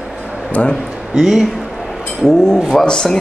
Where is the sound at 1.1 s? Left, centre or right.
Centre.